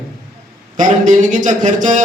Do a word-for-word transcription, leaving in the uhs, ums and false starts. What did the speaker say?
कारण देणगीचा खर्च.